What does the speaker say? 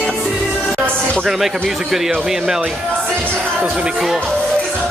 We're gonna make a music video, me and Melly. This is gonna be cool.